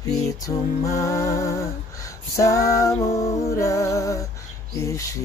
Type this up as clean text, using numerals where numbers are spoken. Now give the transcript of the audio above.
Bituma zamura.